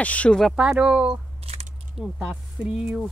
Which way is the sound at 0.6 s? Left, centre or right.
Centre.